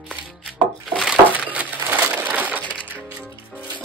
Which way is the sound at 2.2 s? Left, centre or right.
Right.